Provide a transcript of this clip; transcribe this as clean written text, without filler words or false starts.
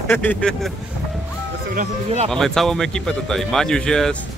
Mamy całą ekipę tutaj. Maniuś jest,